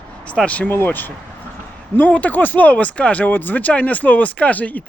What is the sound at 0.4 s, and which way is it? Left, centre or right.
Speech, left.